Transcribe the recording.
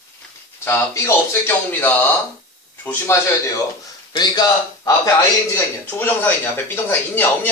자, B가 없을 경우입니다. 조심하셔야 돼요. 그러니까 앞에 ing가 있냐, to부정사가 있냐, 앞에 be동사가 있냐 없냐.